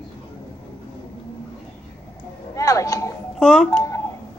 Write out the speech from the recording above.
Alex. Huh?